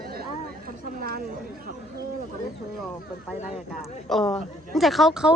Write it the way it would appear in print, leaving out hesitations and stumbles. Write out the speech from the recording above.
ၶဝ်ชำนาญ เขาเพิ่น แล้วก็ไม่เคยออก เปิ้นไปได้อะกะ อ๋อ แต่เขา